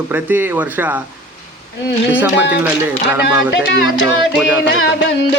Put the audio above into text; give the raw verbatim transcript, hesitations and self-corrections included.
ಪ್ರತಿ ವರ್ಷ ಡಿಸೆಂಬರ್ ತಿಂಗಳಲ್ಲಿ ಪ್ರಾರಂಭ ಆಗುತ್ತೆ ಈ ಒಂದು ಪೂಜಾ ಕಾರ್ಯಕ್ರಮ.